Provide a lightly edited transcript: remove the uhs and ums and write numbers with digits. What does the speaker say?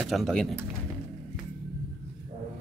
Contoh ini.